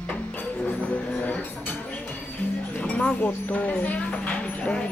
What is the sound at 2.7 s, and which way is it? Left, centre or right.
Speech, left.